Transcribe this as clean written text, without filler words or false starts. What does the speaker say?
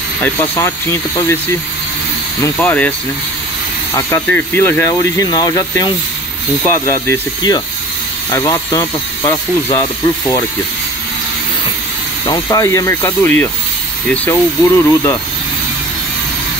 Aí passar uma tinta para ver se não parece, né? A Caterpillar já é original, já tem um quadrado desse aqui, ó. Aí vai uma tampa parafusada por fora aqui, ó. Então tá aí a mercadoria. Esse é o bururu da.